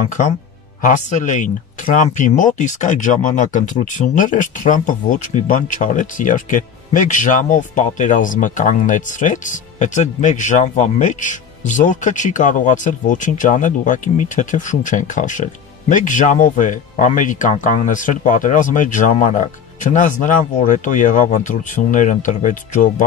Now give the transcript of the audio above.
Անգամ հասել էին Թրամփի մոտ, իսկ այդ ժամանակ ընտրություններ էր, Թրամփը ոչ մի բան չարեց, իհարկե մեկ ժամով պատերազմը կանգնեցրեց, բայց այդ մեկ ժամվա մեջ զորքը չի կարողացել ոչինչ անել, ուղղակի մի թեթև շունչ են քաշել։ Մեկ ժամով է Ամերիկան կանգնեցրել պատերազմը այդ ժամանակ։ Չնայած նրան, որ հետո եղավ ընտրություններ, ընտրվեց Ջո։